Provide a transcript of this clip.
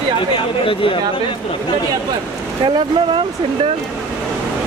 Left में ma'am, centre.